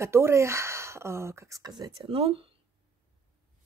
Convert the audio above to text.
Которое, как сказать, оно.